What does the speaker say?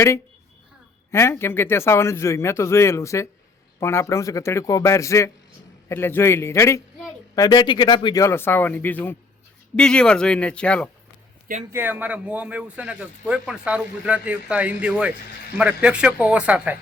Ready? હે, કેમ કે તે સાવન જ જોઈ, મેં તો જોયેલું છે, પણ આપણે શું છે કે તડકો બહાર છે એટલે જોઈ લઈ. રેડી? ભાઈ, બે ટિકિટ આપી દો. હાલો, સાવાની. બીજું હું બીજી વાર જોઈને જ છે. હાલો, કેમ કે અમારા મોવામાં એવું છે ને કે કોઈ પણ સારું ગુજરાતી કા હિન્દી હોય, અમારે પ્રેક્ષકો ઓછા થાય.